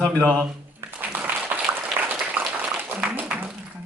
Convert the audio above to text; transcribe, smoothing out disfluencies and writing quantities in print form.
감사합니다. 네.